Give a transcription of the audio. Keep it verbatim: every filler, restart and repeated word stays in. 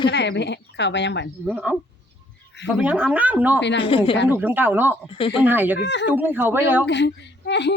ก็ได้ไปเข้าไปยังบัด เอ้า เขาไปยังอาบน้ำเนาะ ไปนั่ง ทั้งลูกทั้งเต้าเนาะมันให้อยากจุ้งให้เขาไปแล้ว